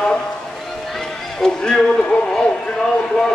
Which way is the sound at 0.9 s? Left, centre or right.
Centre.